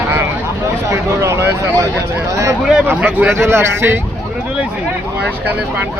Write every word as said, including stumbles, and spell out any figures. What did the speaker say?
আর speed boat always আমার কাছে। আমরা ঘুরে চলে আসছি। মহেশখালীর পান।